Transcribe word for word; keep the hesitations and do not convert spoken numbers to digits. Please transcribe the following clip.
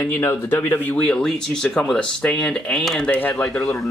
You know, the W W E Elites used to come with a stand, and they had like their little